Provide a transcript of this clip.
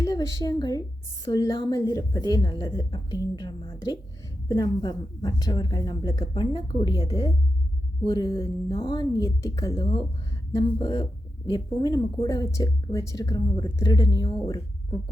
சில விஷயங்கள் சொல்லாமல் இருப்பதே நல்லது அப்படின்ற மாதிரி, இப்போ நம்ம மற்றவர்கள் நம்மளுக்கு பண்ணக்கூடியது ஒரு நான் எத்திக்கலோ, நம்ம எப்போவுமே நம்ம கூட வச்சுருக்கிறவங்க ஒரு திருடனையோ ஒரு.